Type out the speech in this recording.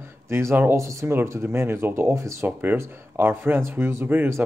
These are also similar to the menus of the Office softwares. Our friends who use the various